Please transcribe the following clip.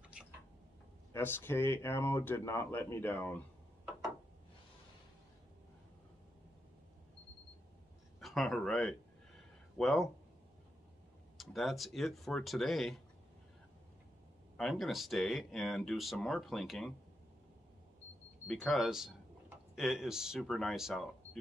SK Ammo did not let me down. All right. Well, that's it for today. I'm going to stay and do some more plinking because it is super nice out.